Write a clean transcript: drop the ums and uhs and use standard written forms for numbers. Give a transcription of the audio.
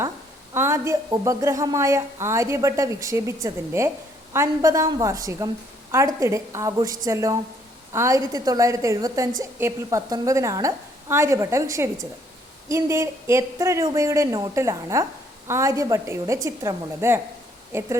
ആദ്യ ഉപഗ്രഹമായ ആര്യഭട്ട വിക്ഷേപിച്ചതിന്റെ 50-ാം വാർഷികം അടുത്തിടെ ആഘോഷിച്ചല്ലോ. 1975 ഏപ്രിൽ 19-നാണ് ആര്യഭട്ട വിക്ഷേപിച്ചത്. ഇന്ത്യയിൽ എത്ര രൂപയുടെ നോട്ടിലാണ് ആര്യഭട്ടയുടെ ചിത്രമുള്ളത്? എത്ര?